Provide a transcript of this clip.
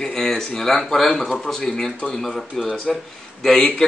Señalaran cuál era el mejor procedimiento y más rápido de hacer. De ahí que